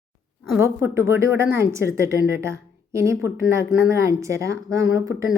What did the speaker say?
അപ്പോൾ പുട്ടുപൊടി ഇവിടെ നനച്ചെടുത്തിട്ടുണ്ട് കേട്ടോ. ഇനി പുട്ടുണ്ടാക്കണമെന്ന് കാണിച്ചു തരാം. അപ്പോൾ നമ്മൾ പുട്ടുണ്ടാ.